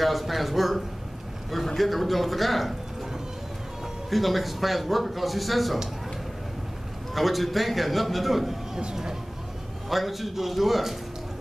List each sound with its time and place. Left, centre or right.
0.0 s a man's voice: centre
4.1 s a man's voice: centre
7.2 s a man's voice: centre
9.8 s a man's voice: centre